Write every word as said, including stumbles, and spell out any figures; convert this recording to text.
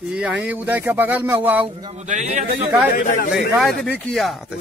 यहीं उदय के बगल में हुआ, शिकायत शिकायत भी किया।